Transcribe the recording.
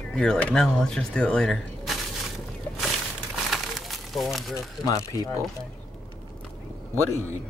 You're like, no, let's just do it later. 4103. My people. Right, what are you